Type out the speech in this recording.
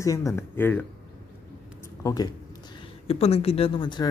Same തന്നെ 7. Okay, ഇപ്പോൾ നിങ്ങൾക്ക് ഇതിന്റെ അകത്ത് മനസ്സിലായി.